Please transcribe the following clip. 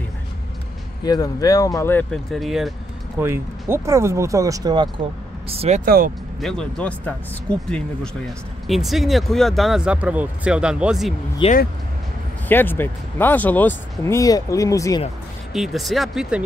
Jedan veoma lep enterijer koji upravo zbog toga što je ovako svetao, deluje dosta skuplje nego što jeste. Insignia koju ja danas zapravo ceo dan vozim je hatchback. Nažalost, nije limuzina. I da se ja pitam.